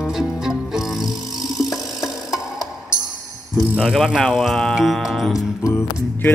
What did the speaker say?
Rồi các bác nào chưa.